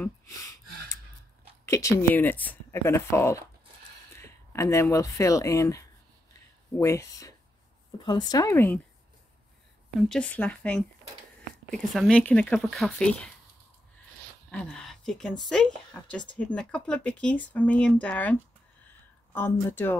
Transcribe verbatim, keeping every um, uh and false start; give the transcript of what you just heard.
Kitchen units are gonna fall, and then we'll fill in with the polystyrene. I'm just laughing because I'm making a cup of coffee, and if you can see, I've just hidden a couple of bickies for me and Darren on the door.